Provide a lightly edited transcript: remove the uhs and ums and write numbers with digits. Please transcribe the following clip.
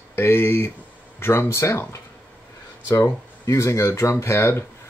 a drum sound. So using a drum pad,